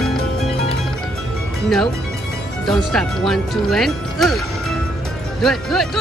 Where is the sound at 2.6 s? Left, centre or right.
Centre.